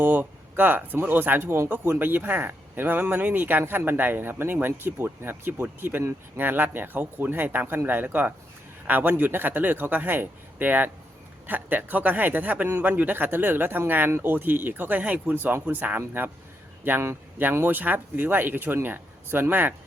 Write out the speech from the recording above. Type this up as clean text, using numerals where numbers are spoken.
ก็สมมติ O 3ชั่วโมงก็คูณไป25เห็นไหมมันไม่มีการขั้นบันไดนะครับมันไม่เหมือนคีบุตรนะครับคีบุตรที่เป็นงานรัฐเนี่ยเขาคูณให้ตามขั้นบันไดแล้วก็ วันหยุดนักขัตฤกษ์เขาก็ให้แต่เขาก็ให้แต่ถ้าเป็นวันหยุดนักขัตฤกษ์แล้วทำงาน OT อีกเขาก็ให้คูณ2คูณ3นะครับ อย่างโมชาร์ปหรือว่าเอกชนเนี่ยส่วนมาก